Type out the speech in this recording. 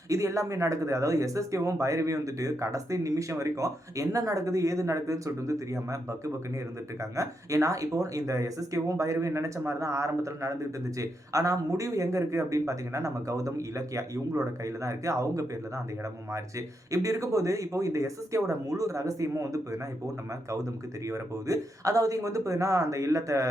இது எல்லாமே நடக்குது. அதாவது எஸ்எஸ்கேவும் பைரவியும் வந்துட்டு கடைசி நிமிஷம் வரைக்கும் என்ன நடக்குது, ஏது நடக்குதுன்னு சொல்லிட்டு வந்து தெரியாம பக்கு பக்குன்னே இருந்துட்டு இருக்காங்க. ஏன்னா இப்போ இந்த எஸ்எஸ்கேவும் பைரவியும் நினைச்ச மாதிரி தான் ஆரம்பத்தில் நடந்துகிட்டு இருந்துச்சு. ஆனா முடிவு எங்க இருக்கு அப்படின்னு பாத்தீங்கன்னா, நம்ம கௌதம், இலக்கியா இவங்களோட கையில தான் இருக்கு. அவங்க பேர்ல தான் அந்த இடமும் மாறிச்சு. இப்படி இருக்கும்போது இப்போ இந்த எஸ்எஸ்கேவோட முழு ரகசியமும் வந்து பார்த்தீங்கன்னா இப்போ நம்ம கௌதமுக்கு தெரிய வரப்போகுது. அதாவது இங்க வந்து பார்த்தீங்கன்னா அந்த இல்லத்தை